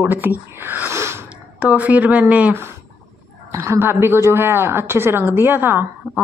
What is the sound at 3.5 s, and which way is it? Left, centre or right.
A woman's voice, right.